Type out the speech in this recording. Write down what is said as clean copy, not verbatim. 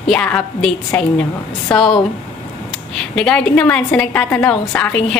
I-update sa inyo. So, regarding naman sa nagtatanong sa aking